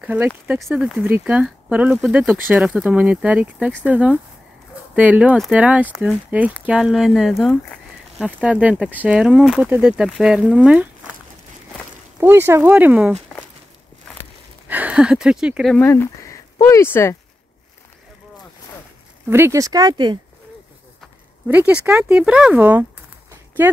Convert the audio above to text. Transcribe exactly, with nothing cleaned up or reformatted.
Καλά, κοιτάξτε εδώ τι βρήκα. Παρόλο που δεν το ξέρω αυτό το μανιτάρι, κοιτάξτε εδώ. Τέλειο, τεράστιο. Έχει κι άλλο ένα εδώ. Αυτά δεν τα ξέρουμε, οπότε δεν τα παίρνουμε. Πού είσαι, αγόρι μου; Το έχει κρεμμένο. Πού είσαι; Βρήκες κάτι; Βρήκες κάτι, μπράβο. Και